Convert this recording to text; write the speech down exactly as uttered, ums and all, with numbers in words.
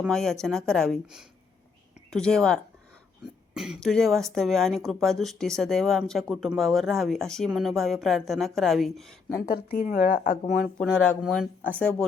याचना करावी. तुझे वा तुझे वास्तव्य आणि कृपादृष्टी सदैव आमच्या कुटुंबावर राहावी अशी मनोभावे प्रार्थना करावी. नंतर तीन वेळा आगमन पुनरागमन असं बोल.